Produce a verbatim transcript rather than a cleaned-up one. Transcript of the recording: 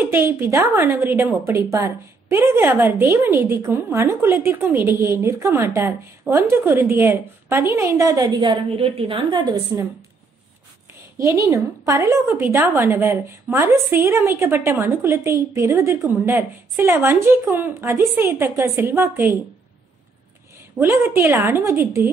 பிதாவானவரிடம் ஒப்படைப்பார். பிறகு அவர் தேவநீதிக்கும் மனுக்குலத்திற்கும் இடையே நிற்க மாட்டார். ஒன்று கொரிந்தியர் பதினைந்தாவது அதிகாரம் இருபத்தி நான்காவது வசனம். எனினும் பரலோக பிதாவானவர் மறுசீரமைக்கப்பட்ட மனுக்குலத்தை பெறுவதற்கு முன்னர் சில வஞ்சிக்கும் அதிசயத்தக்க செல்வாக்கை உலகத்தில் அனுமதித்து.